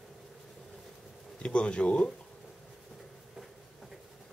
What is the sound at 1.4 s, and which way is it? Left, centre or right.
Speech, left.